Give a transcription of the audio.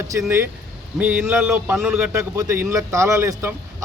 వచ్చింది. మీ ఇళ్ళల్లో పన్నులు కట్టకపోతే ఇళ్ళకి తాళాలు వేస్తాం.